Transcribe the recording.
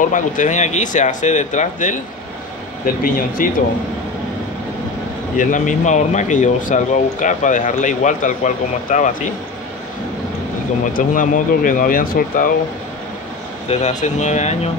Horma que ustedes ven aquí se hace detrás del piñoncito. Y es la misma horma que yo salgo a buscar para dejarla igual, tal cual como estaba, así. Y como esta es una moto que no habían soltado desde hace 9 años.